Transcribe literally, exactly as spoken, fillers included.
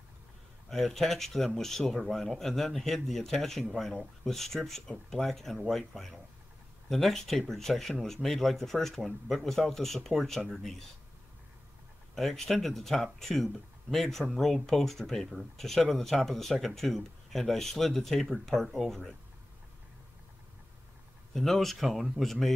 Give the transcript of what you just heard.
I attached them with silver vinyl and then hid the attaching vinyl with strips of black and white vinyl. The next tapered section was made like the first one, but without the supports underneath. I extended the top tube, made from rolled poster paper, to set on the top of the second tube, and I slid the tapered part over it. The nose cone was made.